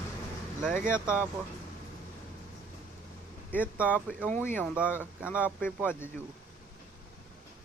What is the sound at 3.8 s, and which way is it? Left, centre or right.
Speech, centre.